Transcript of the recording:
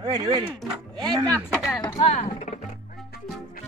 Ready, ready. Yeah, taxi driver.